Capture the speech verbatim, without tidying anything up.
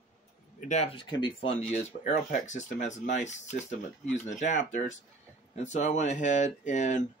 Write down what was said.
Adapters can be fun to use, but AeroPack system has a nice system of using adapters. And so I went ahead and